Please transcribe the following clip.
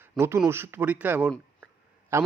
নতুন ওষুধ পরীক্ষা এবং।